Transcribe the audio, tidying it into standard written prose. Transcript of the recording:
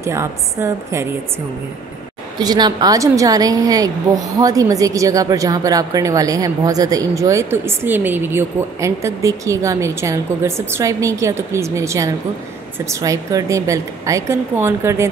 कि आप सब खैरियत से होंगे। तो जनाब आज हम जा रहे हैं एक बहुत ही मज़े की जगह पर जहाँ पर आप करने वाले हैं बहुत ज़्यादा इंजॉय। तो इसलिए मेरी वीडियो को एंड तक देखिएगा। मेरे चैनल को अगर सब्सक्राइब नहीं किया तो प्लीज़ मेरे चैनल को सब्सक्राइब कर दें, बेल आइकन को ऑन कर दें।